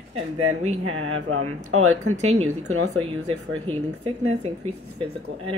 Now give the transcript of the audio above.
And then we have, oh, it continues. You can also use it for healing sickness, increases physical energy.